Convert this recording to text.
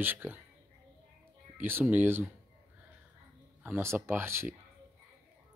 Isso mesmo. A nossa parte.